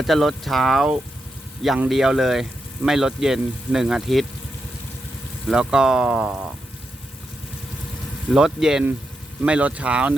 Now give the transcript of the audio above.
จะลดเช้า อย่างเดียวเลย ไม่ลดเย็น1อาทิตย์ แล้วก็ ลดเย็นไม่ลดเช้า